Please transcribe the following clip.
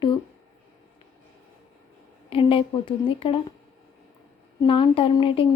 2 end అయిపోతుంది. ఇక్కడ non terminating.